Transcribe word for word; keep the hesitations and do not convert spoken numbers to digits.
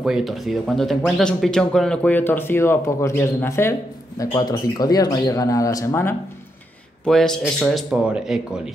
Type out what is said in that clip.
Cuello torcido. Cuando te encuentras un pichón con el cuello torcido a pocos días de nacer, de cuatro o cinco días, no llegan a la semana, pues eso es por E. coli.